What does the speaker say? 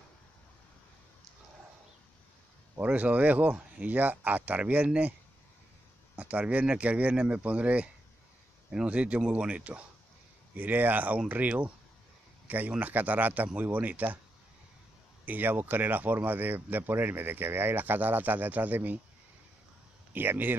Por eso dejo y ya hasta el viernes, que el viernes me pondré en un sitio muy bonito. Iré a un río, que hay unas cataratas muy bonitas, y ya buscaré la forma de ponerme, de que veáis las cataratas detrás de mí. Y a mí.